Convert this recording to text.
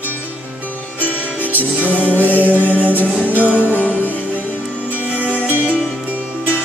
I don't know where and I don't know when.